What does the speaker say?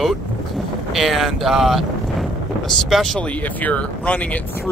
And especially if you're running it through.